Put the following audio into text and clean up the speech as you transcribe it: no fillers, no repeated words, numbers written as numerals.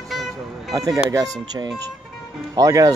I think I got some change. All I got is